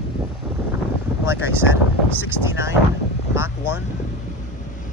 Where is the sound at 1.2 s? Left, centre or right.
Centre.